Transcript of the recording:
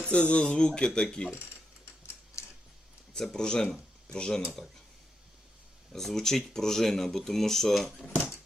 Це за звуки такі? Це пружина. Пружина так. Звучить пружина, бо тому що.